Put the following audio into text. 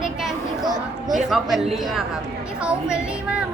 ได้แกล้งพี่เขา พี่เขา friendly มากครับ พี่เขา friendly มาก。